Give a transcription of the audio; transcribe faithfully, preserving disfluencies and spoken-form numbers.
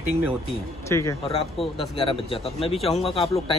में होती हैं ठीक है। और रात को दस ग्यारह बज जाता। तो मैं भी चाहूँगा कि आप लोग टाइम।